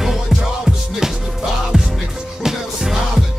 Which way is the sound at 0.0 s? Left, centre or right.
Centre.